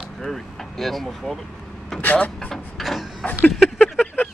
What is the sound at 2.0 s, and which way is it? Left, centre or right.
Speech, left.